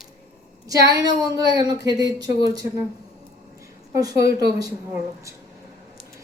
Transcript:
জানি না বন্ধুরা কেন খেতে ইচ্ছে করছে না, আর শরীরটাও বেশি ভালো লাগছে।